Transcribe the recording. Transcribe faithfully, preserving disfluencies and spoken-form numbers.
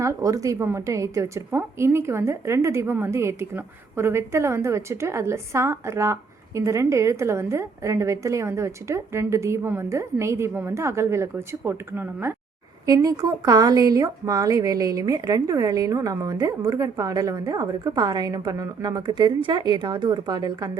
நாள் ஒரு தீபம் மட்டும் ஏற்றி வச்சுருப்போம். இன்றைக்கி வந்து ரெண்டு தீபம் வந்து ஏற்றிக்கணும். ஒரு வெத்தலை வந்து வச்சுட்டு அதில் சா ரா இந்த ரெண்டு எழுத்தில் வந்து ரெண்டு வெத்தலையை வந்து வச்சுட்டு ரெண்டு தீபம் வந்து நெய் தீபம் வந்து அகல் விளக்கு வச்சு போட்டுக்கணும். நம்ம இன்றைக்கும் காலையிலையும் மாலை வேலையிலையுமே ரெண்டு வேளையிலும் நம்ம வந்து முருகர் பாடலை வந்து அவருக்கு பாராயணம் பண்ணணும். நமக்கு தெரிஞ்ச ஏதாவது ஒரு பாடல், கந்த.